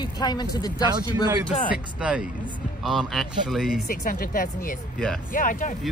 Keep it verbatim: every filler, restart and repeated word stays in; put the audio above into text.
You came into the dust, you will How do you know the return. six days aren't actually... six hundred thousand years. Yeah. Yeah, I don't. You